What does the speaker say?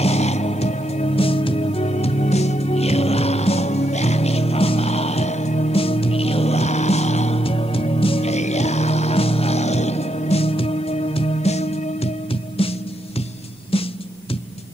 You are.